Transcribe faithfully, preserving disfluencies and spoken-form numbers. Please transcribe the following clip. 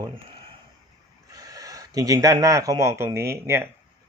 จริงๆ ด้านหน้าเขามองตรงนี้เนี่ย